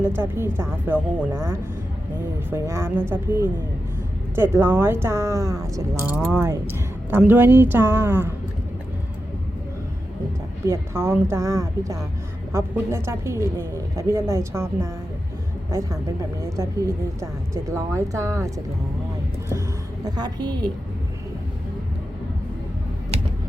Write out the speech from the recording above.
นะจ๊ะพี่จ๋าเฟือหูนะ นี่สวยงามนะจ๊ะพี่นี่700จ้า700ตามด้วยนี่จ้า นี่จ้ะเปียกทองจ้าพี่จ๋าพระพุทธนะจ๊ะพี่นี่ถ้าพี่ท่านใดชอบนะ ใต้ฐานเป็นแบบนี้นะจ๊ะพี่นี่จ้า700จ้า700นะคะพี่